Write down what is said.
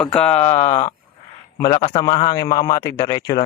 Pagka malakas na mahangin mga kamatik, diretso lang.